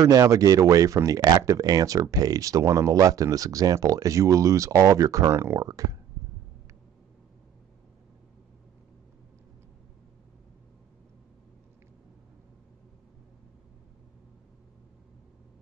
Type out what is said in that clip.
Navigate away from the active answer page, the one on the left in this example, as you will lose all of your current work.